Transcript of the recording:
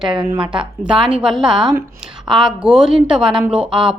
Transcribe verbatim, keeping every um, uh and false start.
అనమాట. దానివల్ల ఆ గోరింట వనంలో ఆ.